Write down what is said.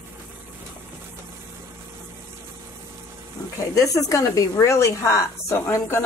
Okay, this is going to be really hot, so I'm going